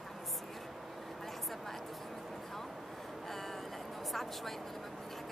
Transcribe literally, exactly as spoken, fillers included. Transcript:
عم يصير على حسب ما قد فهمت منها، آه لأنه صعب شوي إنه لما بنحكى.